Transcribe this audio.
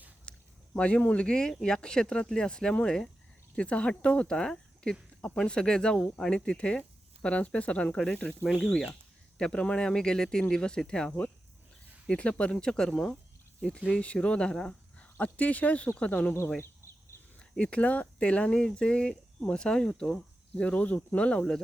माझी मुलगी या क्षेत्रातली असल्यामुळे तिचा हट्ट होता की आपण सगळे जाऊ आणि तिथे परांजपे सरांकडे ट्रीटमेंट घेऊया. त्याप्रमाणे आम्ही गेले 3 दिवस इथे आहोत. इथलं पंचकर्म, इथली शिरोधारा अतिशय सुखद अनुभव आहे. इथलं तेलाने जे मसाज होतो, जे रोज उटणं लावलं जातं.